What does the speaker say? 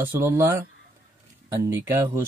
Rasulullah, "An-nikahu